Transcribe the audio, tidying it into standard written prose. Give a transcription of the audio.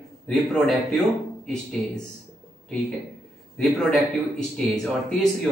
Reproductive stage, ठीक है, reproductive stage. और तीसरी